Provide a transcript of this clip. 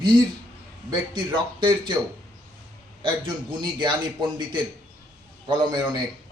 বীর ব্যক্তির রক্তের চেয়েও একজন গুণী জ্ঞানী পণ্ডিতের কলমের অনেক।